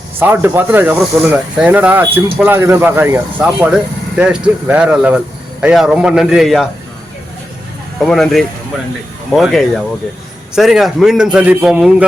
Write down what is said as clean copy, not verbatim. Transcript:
சாப்பிட்டு பார்த்துட்டு அதுக்கப்புறம் சொல்லுங்கள். என்னடா சிம்பிளாக இருக்குதுன்னு பார்க்காதீங்க, சாப்பாடு டேஸ்ட்டு வேறு லெவல். ஐயா ரொம்ப நன்றி ஐயா, ரொம்ப நன்றி. ரொம்ப நன்றி. ஓகே ஐயா, ஓகே. சரிங்க, மீண்டும் சந்திப்போம். உங்கள்.